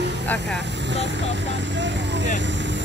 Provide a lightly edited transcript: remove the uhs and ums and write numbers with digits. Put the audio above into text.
Okay. Yeah.